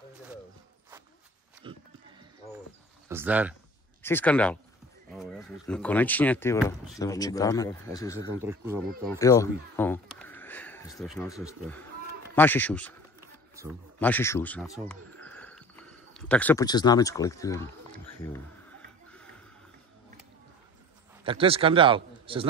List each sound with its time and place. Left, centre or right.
1.6 s a sound: centre
3.1 s speech: centre
8.5 s speech: centre
9.2 s speech: centre
13.9 s speech: centre
21.2 s a man's voice: centre